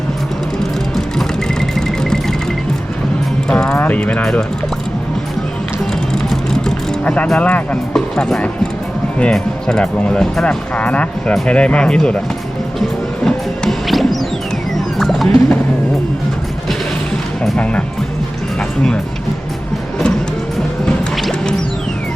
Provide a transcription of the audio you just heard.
อาจารย์ ตีไม่ได้ด้วย อาจารย์จะลากกันแบบไหน นี่ฉลับลงมาเลย ฉลับขานะ ฉลับให้ได้มากที่สุดอ่ะ โอ้โห ค่อนข้างหนัก หนักอึ้งเลย